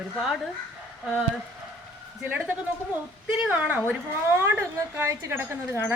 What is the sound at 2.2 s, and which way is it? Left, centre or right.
Speech, right.